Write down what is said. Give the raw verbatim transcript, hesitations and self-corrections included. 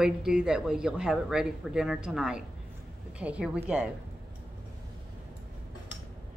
Way to do that way you'll have it ready for dinner tonight. Okay, here we go.